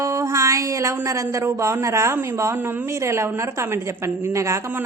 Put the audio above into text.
Hi, ఎలా ఉన్నారు అందరూ? బాగున్నారా? మేము బాగున్నాం. మీరు ఎలా ఉన్నారు? కామెంట్ చెప్పండి. నిన్న కాక మొన్న.